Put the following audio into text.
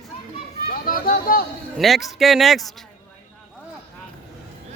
Next K next?